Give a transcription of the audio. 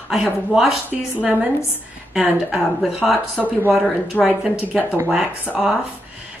I have washed these lemons and with hot soapy water and dried them to get the wax off.